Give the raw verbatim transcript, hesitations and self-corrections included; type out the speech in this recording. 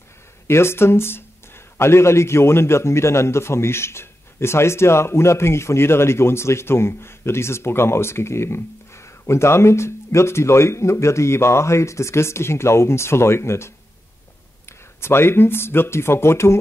Erstens, alle Religionen werden miteinander vermischt. Es heißt ja, unabhängig von jeder Religionsrichtung wird dieses Programm ausgegeben. Und damit wird die Leugnung, wird die Wahrheit des christlichen Glaubens verleugnet. Zweitens wird die Vergottung